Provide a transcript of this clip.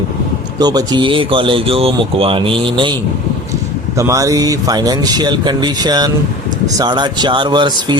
તો પછી એ કોલેજો મૂકવાની નહીં. તમારી ફાઇનાન્શિયલ કન્ડિશન, 4.5 વર્ષ ફી.